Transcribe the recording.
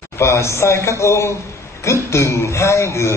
Và sai các ông cứ từng hai người.